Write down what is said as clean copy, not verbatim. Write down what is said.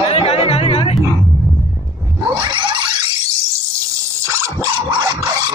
కానీ.